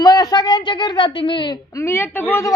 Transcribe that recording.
मग सगळ्यांच्या घरी जाते मी. मी एक तर रोज.